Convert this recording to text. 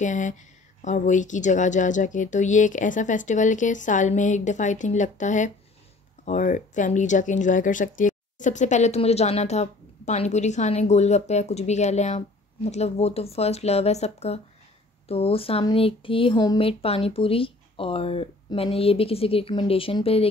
हैं और वो एक ही जगह जा जा के। तो ये एक ऐसा फेस्टिवल के साल में एक दफ़ा I think लगता है और फैमिली जाके एंजॉय कर सकती है। सबसे पहले तो मुझे जाना था पानी पूरी खाने, गोलगप्पे या कुछ भी कह लें आप, मतलब वो तो फर्स्ट लव है सबका। तो सामने एक थी होममेड पानी पूरी और मैंने ये भी किसी की रिकमेंडेशन पे।